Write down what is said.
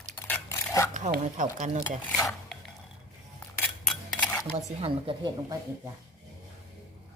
คลุกเข้าให้เข้ากันเนาะจ้ะ แล้วก็สิหั่นมะเขือเทศลงไปอีกจ้ะ